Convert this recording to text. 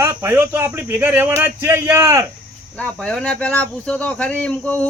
ભાઈઓ તો આપણી ભેગા રહેવાના જ છે યાર. લા ભાઈઓને પેલા પૂછો તો ખરી એમ કહું.